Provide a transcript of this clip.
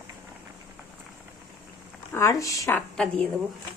আর শাকটা দিয়ে দেবো।